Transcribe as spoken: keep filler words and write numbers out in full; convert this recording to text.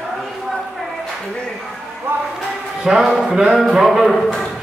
Sang Glenn Robert.